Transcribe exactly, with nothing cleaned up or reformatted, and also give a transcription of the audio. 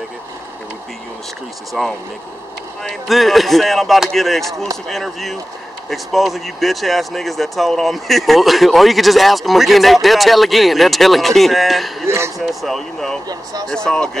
Nigga. When we beat you in the streets, it's on, nigga. You know what I'm saying? I'm about to get an exclusive interview exposing you bitch ass niggas that told on me. Or, or you could just ask them again. They, they'll tell again. They'll tell again. You know what I'm saying? You know what I'm saying? So, you know, it's all good.